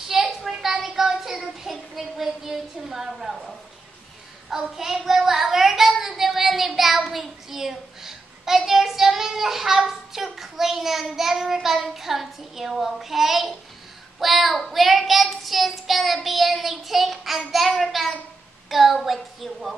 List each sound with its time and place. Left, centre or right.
0.1 s child singing: centre
4.7 s speech: centre
14.2 s child singing: centre